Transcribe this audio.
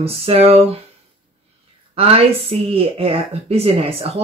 So I see a business, a whole.